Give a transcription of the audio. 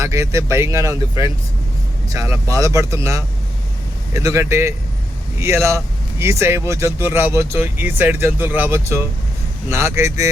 నాకైతే భయంగానే ఉంది ఫ్రెండ్స్, చాలా బాధపడుతున్నా. ఎందుకంటే ఇలా ఈ సైడ్ జంతువులు రావచ్చు, ఈ సైడ్ జంతువులు రావచ్చు. నాకైతే.